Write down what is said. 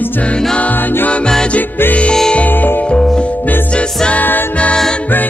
Turn on your magic beam, Mr. Sandman, bring.